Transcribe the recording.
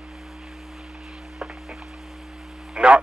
Not.